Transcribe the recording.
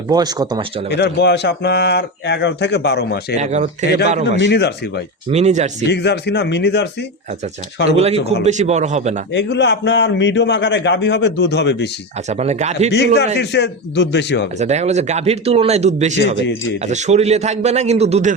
বয়স কত মাস চলে? এটার বয়স আপনার 11 থেকে 12 মাস এরকম। 11 থেকে 12 মাস। মিনি জার্সি ভাই। Mini jersey. Big jersey না, মিনি জার্সি। আচ্ছা আচ্ছা, এগুলা কি খুব বেশি বড় হবে না? এগুলো আপনার মিডিয়াম আকারে গাভী হবে, দুধ হবে বেশি। আচ্ছা, মানে গাভীর বিগ জার্সির চেয়ে দুধ বেশি হবে। আচ্ছা, দেখা গেল যে গাভীর তুলনায় দুধ বেশি হবে। জি। আচ্ছা, শরীরে থাকবে না কিন্তু দুধে।